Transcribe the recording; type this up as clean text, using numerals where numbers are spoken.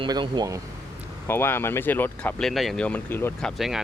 ไม่ต้องห่วง เพราะว่ามันไม่ใช่รถขับเล่นได้อย่างเดียวมันคือรถขับใช้งาน